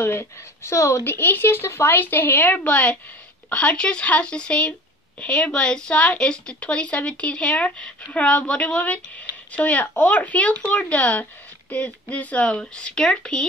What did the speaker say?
So the easiest to find is the hair, but Huntress has the same hair, but it's not. It's the 2017 hair from Wonder Woman. So yeah, or feel for this skirt piece.